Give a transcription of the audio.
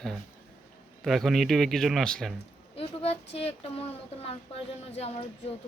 হ্যাঁ, তো এখন ইউটিউবে কি জন্য আসলেন? ইউটিউবে আসছি একটা মনের মতন মানুষ পাওয়ার জন্য, যে আমার যৌতুক।